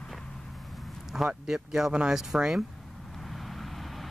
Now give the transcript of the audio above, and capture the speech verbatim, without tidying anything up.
Hot dip galvanized frame.